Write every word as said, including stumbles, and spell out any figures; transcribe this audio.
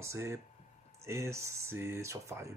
Et c'est sur